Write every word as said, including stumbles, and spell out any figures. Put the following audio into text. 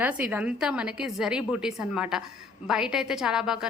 ఇదంతా మనకి జరీ బూటీస్ అనమాట. బయట అయితే చాలా బాగా.